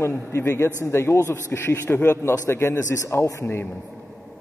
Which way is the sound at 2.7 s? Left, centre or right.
Left.